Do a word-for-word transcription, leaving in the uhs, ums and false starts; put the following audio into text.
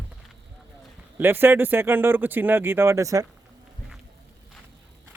Left side second డోర్కు చిన్న గీత పడ్డది sir.